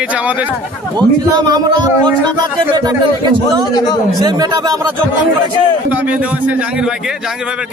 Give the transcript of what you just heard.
আমাদের বলছিলাম আমরা কলকাতার যে মেটাপটা রেখেছিল সেই মেটাপে আমরা যোগদান করেছি। দাবিয়ে দেওয়া হয়েছে জাহাঙ্গীর ভাইকে। জাহাঙ্গীর ভাইয়ের।